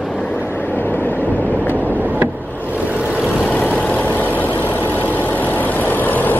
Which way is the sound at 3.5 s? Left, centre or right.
Left.